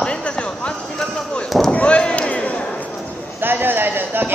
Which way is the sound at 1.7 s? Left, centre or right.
Left.